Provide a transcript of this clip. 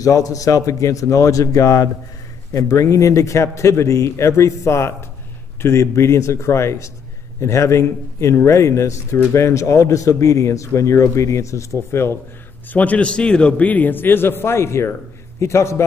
Exalts itself against the knowledge of God, and bringing into captivity every thought to the obedience of Christ, and having in readiness to revenge all disobedience when your obedience is fulfilled. I just want you to see that obedience is a fight here. He talks about